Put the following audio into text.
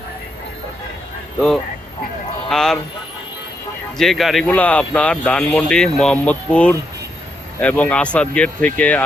তো আর যে গাড়িগুলো আপনার ধানমন্ডি, মোহাম্মদপুর এবং আসাদ গেট থেকে